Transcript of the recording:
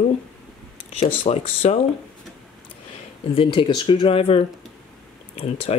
Just like so. And then take a screwdriver and tighten.